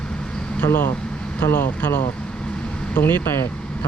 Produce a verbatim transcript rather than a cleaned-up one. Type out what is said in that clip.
ถลอกถลอกถลอก ตรงนี้แตก